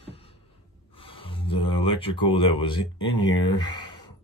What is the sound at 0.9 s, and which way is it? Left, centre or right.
Speech, centre.